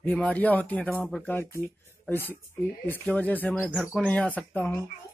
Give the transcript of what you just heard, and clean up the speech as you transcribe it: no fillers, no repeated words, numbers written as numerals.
बीमारियां होती हैं तमाम प्रकार की। इसके वजह से मैं घर को नहीं आ सकता हूँ।